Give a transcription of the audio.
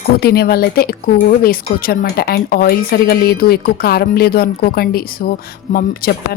ఎక్కువ తినే వాళ్ళైతే ఎక్కువ వేసుకోవచ్చు అనమాట. అండ్ ఆయిల్ సరిగా లేదు, ఎక్కువ కారం లేదు అనుకోకండి. సో మమ్మీ చెప్పాను.